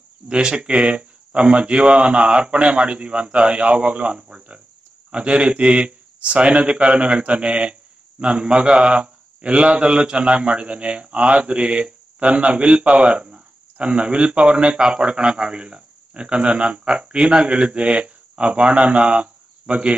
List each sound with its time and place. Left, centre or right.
0.3 s a man's voice: centre